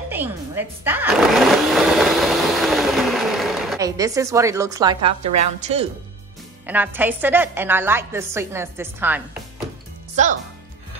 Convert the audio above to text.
Let's start. Okay, this is what it looks like after round two. And I've tasted it and I like the sweetness this time. So,